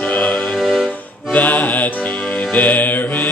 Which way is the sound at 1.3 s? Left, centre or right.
Left.